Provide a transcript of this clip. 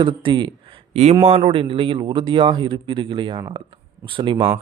செலுத்தி ஈமானுடைய நிலையில் உறுதியாக இருப்பீர்களேயானால், முஸ்லிமாக.